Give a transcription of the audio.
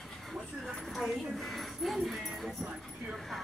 How are you? Good.